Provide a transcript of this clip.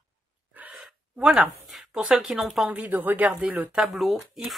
Voilà. Pour celles qui n'ont pas envie de regarder le tableau, il